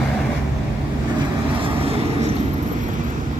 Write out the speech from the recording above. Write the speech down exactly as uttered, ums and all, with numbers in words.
(no speech)